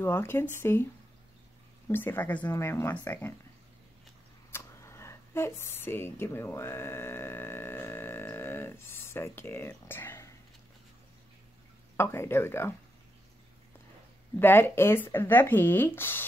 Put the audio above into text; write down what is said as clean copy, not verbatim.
You all can see. Let me see if I can zoom in 1 second. Let's see. Give me 1 second. Okay, there we go. That is the peach.